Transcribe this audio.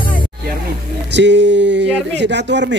Si Datu Armi.